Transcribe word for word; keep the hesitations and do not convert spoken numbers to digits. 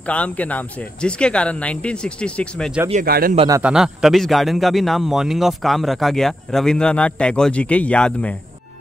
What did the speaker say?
काम के नाम से, जिसके कारण nineteen sixty six में जब ये गार्डन बना था ना, तब इस गार्डन का भी नाम मॉर्निंग ऑफ काम रखा गया रविंद्रनाथ टैगोर जी के याद में।